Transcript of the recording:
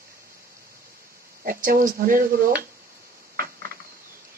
1 চামচ ধনের গুঁড়ো।